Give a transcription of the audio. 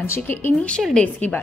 के initial days की बात।